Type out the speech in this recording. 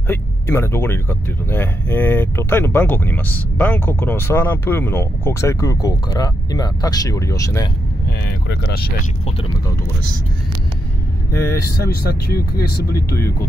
はい、今ね、どこにいるかっていうとね、タイのバンコクにいます。バンコクのスワナプームの国際空港から、今、タクシーを利用してね、これから市街地、ホテル向かうところです。久々9ヶ月ぶりというこ